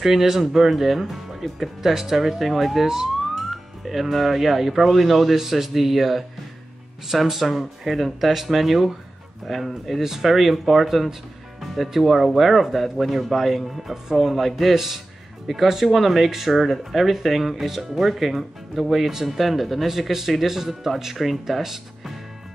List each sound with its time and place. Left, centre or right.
0.0 s speech: centre